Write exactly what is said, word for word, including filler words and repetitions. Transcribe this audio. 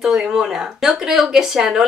De mona. No creo que sea.